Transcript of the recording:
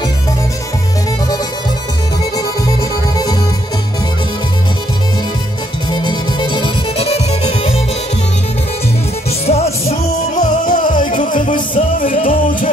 Šta ću, majko, kad moj Samir dođe?